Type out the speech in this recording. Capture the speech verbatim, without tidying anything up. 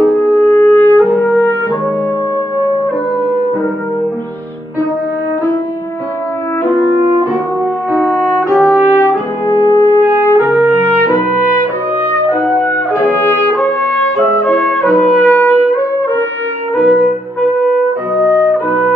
(no speech)